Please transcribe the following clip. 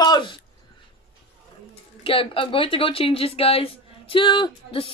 Okay, I'm going to go change this, guys, to the.